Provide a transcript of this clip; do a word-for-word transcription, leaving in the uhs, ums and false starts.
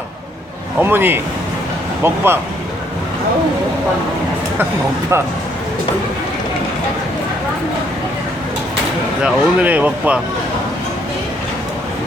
어머니 먹방. 먹방. 자, 오늘의 먹방.